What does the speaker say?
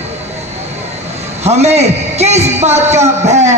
हमें किस बात का भय?